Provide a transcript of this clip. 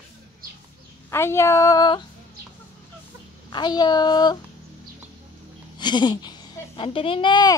Ayo. Ayo. Auntie Nene.